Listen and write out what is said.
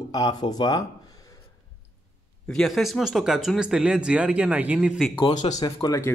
Άφοβα. Διαθέσιμο στο katsounes.gr για να γίνει δικό σας εύκολα και